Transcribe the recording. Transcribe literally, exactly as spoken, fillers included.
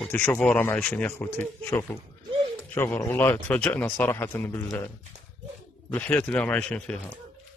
خوتي شوفوا راهم عايشين يا خوتي، شوفوا شوفوا، والله تفاجأنا صراحة بال بالحياة اللي راهم عايشين فيها.